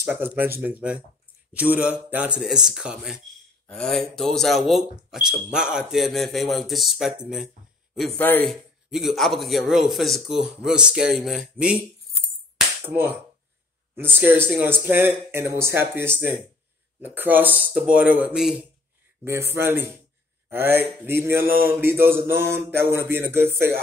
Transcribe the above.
Respect us Benjamins, man. Judah down to the Issachar, man. All right, those are woke. Watch your mouth out there, man. If anyone disrespected, man. I could get real physical, real scary, man. Me? Come on. I'm the scariest thing on this planet and the most happiest thing. And across the border with me, being friendly. All right, leave me alone. Leave those alone that want to be in a good faith.